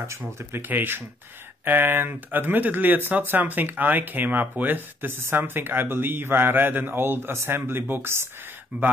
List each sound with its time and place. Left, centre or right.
0.0 s speech: right